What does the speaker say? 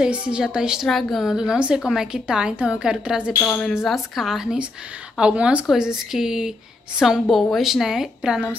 Sei se já tá estragando, não sei como é que tá, então eu quero trazer pelo menos as carnes, algumas coisas que são boas, né, pra não